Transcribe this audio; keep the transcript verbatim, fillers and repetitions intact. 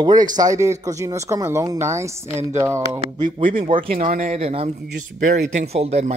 We're excited 'cause, you know, it's coming along nice, and uh, we, we've been working on it, and I'm just very thankful that my